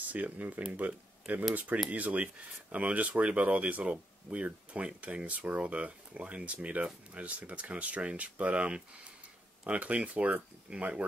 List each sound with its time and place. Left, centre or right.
0.1 s speech: right